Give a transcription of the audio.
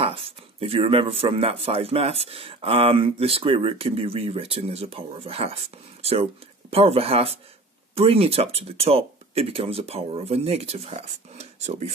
Half. If you remember from Nat5 math, the square root can be rewritten as a power of a half. So power of a half, bring it up to the top, it becomes a power of a negative half. So it'll be